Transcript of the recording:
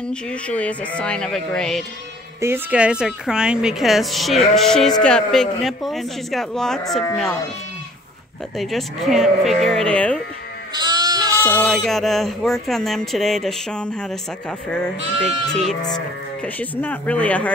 Usually is a sign of a grade. These guys are crying because she's got big nipples and she's got lots of milk, but they just can't figure it out. So I gotta work on them today to show them how to suck off her big teats, because she's not really a hard